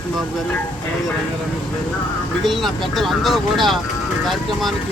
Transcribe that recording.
బాబు గారు, అలాగే రంగా రమేష్ గారు, మిగిలిన పెద్దలు అందరూ కూడా ఈ కార్యక్రమానికి.